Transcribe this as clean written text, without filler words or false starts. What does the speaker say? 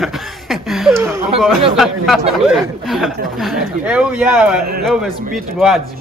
Huyu jamaa leo umespit words.